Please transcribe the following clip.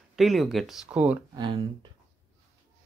till you get score and.